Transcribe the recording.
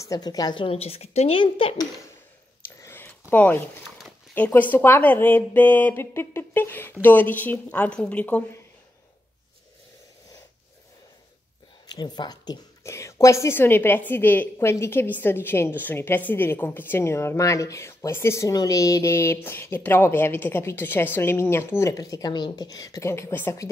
Perché altro non c'è scritto niente. Poi, e questo qua verrebbe 12 al pubblico. Infatti, questi sono i prezzi di quelli che vi sto dicendo, sono i prezzi delle confezioni normali. Queste sono le prove, avete capito? Cioè sono le miniature praticamente, perché anche questa qui.